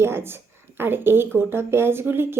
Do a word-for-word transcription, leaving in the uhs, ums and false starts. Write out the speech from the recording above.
পেঁয়াজ। আর এই গোটা পেঁয়াজগুলিকে।